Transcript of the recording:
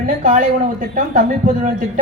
காலை உணவு திட்டம், தமிழ் புதல்வன் திட்டம்.